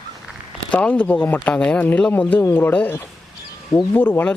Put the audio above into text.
தாழ்ந்து போக மாட்டாங்க. ஏன்னா நிலம் வந்து உங்களோட ஒவ்வொரு.